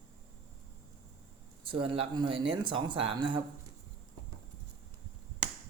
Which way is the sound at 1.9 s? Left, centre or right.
Right.